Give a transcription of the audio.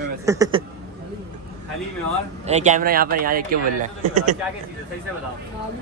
हलीम है और? ये कैमरा यहाँ पर, यहाँ देख के बोल रहा है। क्या क्या चीज़ है सही से बताओ।